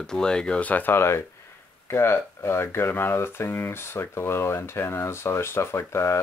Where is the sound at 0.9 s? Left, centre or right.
Left.